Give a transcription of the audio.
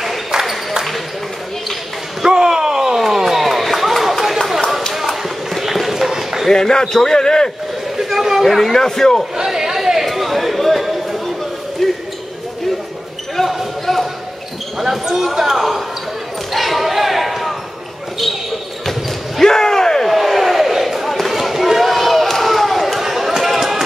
¡Gol! Bien, Nacho, bien, ¿eh? Bien, Ignacio. ¡A la puta! ¡Bien!